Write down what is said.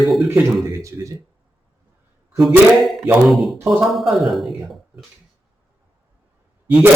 이렇게 해주면 되겠지, 그지? 그게 0부터 3까지라는 얘기야. 이렇게. 이게